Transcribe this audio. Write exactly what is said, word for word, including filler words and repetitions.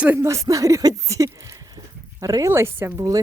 В нас на грядці. Рилися були.